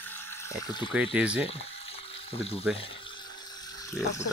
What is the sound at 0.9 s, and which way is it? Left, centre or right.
Speech, centre.